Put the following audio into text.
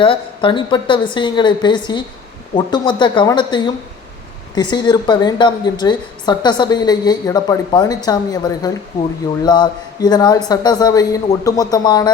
தனிப்பட்ட விஷயங்களை பேசி ஒட்டுமொத்த கவனத்தையும் திசை திருப்ப வேண்டாம் என்று சட்டசபையிலேயே எடப்பாடி பழனிசாமி அவர்கள் கூறியுள்ளார். இதனால் சட்டசபையின் ஒட்டுமொத்தமான